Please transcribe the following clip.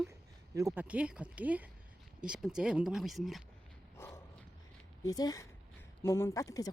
7바퀴 걷기 20분째 운동하고 있습니다. 이제 몸은 따뜻해졌.